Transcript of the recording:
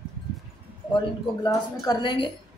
और इनको ग्लास में कर लेंगे।